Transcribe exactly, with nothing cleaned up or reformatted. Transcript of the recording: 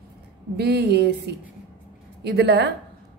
BAC. இதில்.